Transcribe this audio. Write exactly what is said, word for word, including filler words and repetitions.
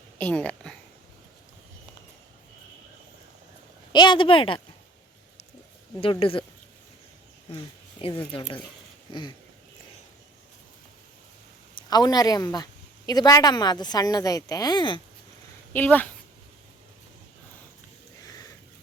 ಹಿಂಗೆ. ಏ, ಅದು ಬೇಡ, ದೊಡ್ಡದು. ಹ್ಞೂ, ಇದು ದೊಡ್ಡದು. ಹ್ಞೂ, ಅವನರೇ ಅಂಬ. ಇದು ಬೇಡಮ್ಮ, ಅದು ಸಣ್ಣದೈತೆ. ಇಲ್ವಾ?